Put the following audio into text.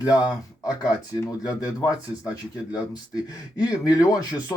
Для акації, ну, для Д-20, значить, і для Мсти. І 1 600.